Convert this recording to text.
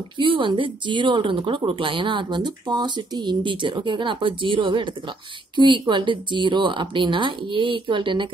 Q வந்து ஜீரோல இருந்து கூட கொடுக்கலாம், ஏன்னா அது வந்து positive integer. Okay, அப்போ ஜீரோவே எடுத்துக்கிறோம். Q equal to 0 அப்படின்னா A equal to என்ன?